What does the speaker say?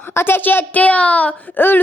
Ateş et diyor. Öl.